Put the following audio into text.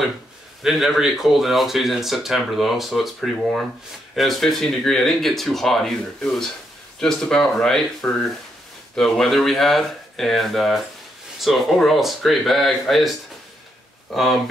I didn't ever get cold in elk season in September though, so it's pretty warm. And it was 15 degree. I didn't get too hot either. It was just about right for the weather we had. And so overall, it's a great bag. I just,